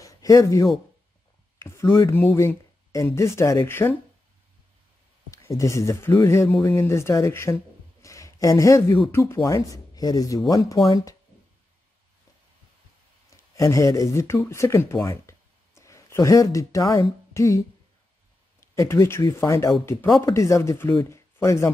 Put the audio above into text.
Here we have fluid moving in this direction. This is the fluid here moving in this direction. And here we have 2 points. Here is the 1 point and here is the second point. So here the time t at which we find out the properties of the fluid. For example,